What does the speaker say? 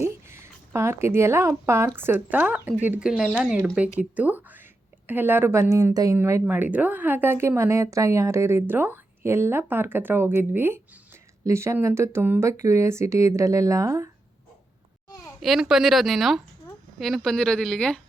Park ಇದೆಯಲ್ಲ, ಆ park ಸುತ್ತ ಗಿಡಗಳನ್ನೆಲ್ಲ ನೆಡಬೇಕಿತ್ತು. ಎಲ್ಲರೂ ಬನ್ನಿ ಅಂತ ಇನ್ವೈಟ್ ಮಾಡಿದರು. ಹಾಗಾಗಿ ಮನೆ ಹತ್ರ ಯಾರ್ಯಾರಿದ್ರೋ ಎಲ್ಲ ಪಾರ್ಕ್ ಹತ್ರ ಹೋಗಿದ್ವಿ. ಲಿಶನ್ಗಂತೂ ತುಂಬ ಕ್ಯೂರಿಯಾಸಿಟಿ ಇದರಲ್ಲೆಲ್ಲ. ಏನಕ್ಕೆ ಬಂದಿರೋದು ನೀನು? ಏನಕ್ಕೆ ಬಂದಿರೋದು ಇಲ್ಲಿಗೆ?